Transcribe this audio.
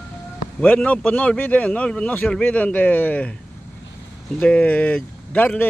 Bueno, pues no se olviden de darle.